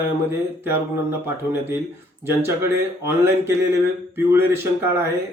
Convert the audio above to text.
मध्ये त्या रुग्णांना पाठवण्यात येईल. ज्यांच्याकडे ऑनलाईन केलेले पिवळे रेशन कार्ड आहे.